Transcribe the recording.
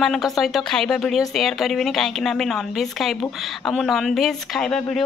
ମାନଙ୍କ ସହିତ ଖାଇବା ଭିଡ଼ିଓ ସେୟାର କରିବିନି, କାହିଁକିନା ଆମେ ନନଭେଜ୍ ଖାଇବୁ ଆଉ ମୁଁ ନନଭେଜ୍ ଖାଇବା ଭିଡ଼ିଓ।